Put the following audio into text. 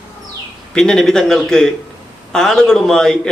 പിന്നെ നബി തങ്ങൾക്ക് ആളുകളുമായി